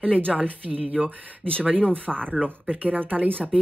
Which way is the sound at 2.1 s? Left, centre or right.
Centre.